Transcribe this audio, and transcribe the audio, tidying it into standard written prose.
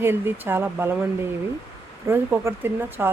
Healthy, చాలా బలం అండి ఇవి. రోజుకొకటి తిన్నా చాలు.